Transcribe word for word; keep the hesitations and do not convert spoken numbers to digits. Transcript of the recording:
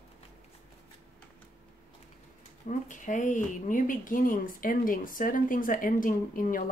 Okay, new beginnings, ending. Certain things are ending in your